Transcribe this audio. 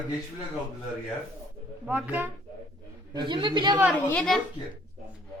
Geç bile kaldılar ya. Bakın. Üzümü bile var, yedim. Yok ki.